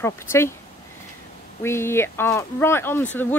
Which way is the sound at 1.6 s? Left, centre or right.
Centre.